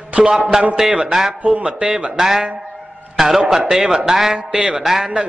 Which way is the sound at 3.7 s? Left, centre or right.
Centre.